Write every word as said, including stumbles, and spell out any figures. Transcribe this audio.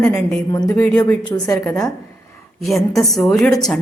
నేనండి ముందు video beat చూశారు కదా, ఎంత సూర్యుడు.